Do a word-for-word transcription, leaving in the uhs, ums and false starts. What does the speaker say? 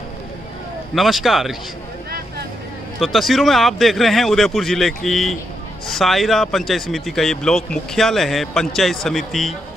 नमस्कार। तो तस्वीरों में आप देख रहे हैं उदयपुर जिले की सायरा पंचायत समिति का ये ब्लॉक मुख्यालय है। पंचायत समिति।